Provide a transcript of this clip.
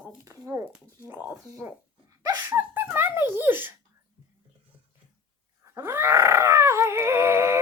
Та що ти мене їш?